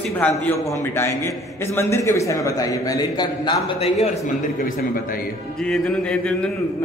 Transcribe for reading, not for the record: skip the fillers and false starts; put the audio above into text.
उसी भ्रांतियों को हम मिटाएंगे। इस मंदिर के विषय में बताइए, पहले इनका नाम बताइए और इस मंदिर के विषय में बताइए। जी, ये दोनों।